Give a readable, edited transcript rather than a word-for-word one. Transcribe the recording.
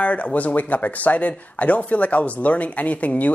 I wasn't waking up excited. I don't feel like I was learning anything new.